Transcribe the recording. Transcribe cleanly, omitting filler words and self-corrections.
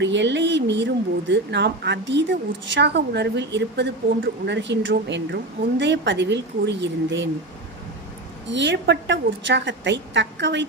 எல்லையை மீறும்போது நாம் அதீத உற்சாக உணர்வில் இருப்பது போன்று உணர்கின்றோம் என்றும் முந்தைய பதிவில் கூறியிருந்தேன். ஏற்பட்ட உற்சாகத்தை தக்க.